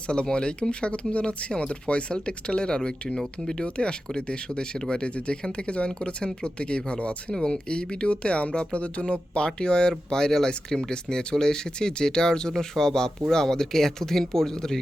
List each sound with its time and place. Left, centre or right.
0.3 s speech: left
3.6 s speech: left
7.3 s speech: left
9.5 s speech: left